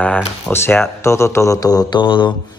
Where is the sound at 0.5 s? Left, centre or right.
Left.